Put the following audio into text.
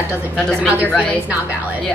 That doesn't mean that how they're feeling is not valid.